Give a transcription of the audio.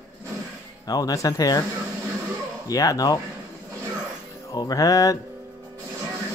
Oh, nice anti-air. Yeah, no. Overhead.